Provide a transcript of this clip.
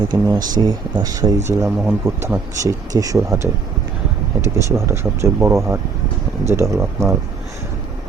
নিয়ে আসছি রাজশাহী জেলা মোহনপুর থানা সেই কেশরহাটে। এটি কেশরহাটের সবচেয়ে বড় হাট, যেটা হলো আপনার।